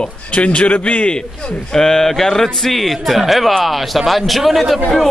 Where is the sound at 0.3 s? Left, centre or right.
Left.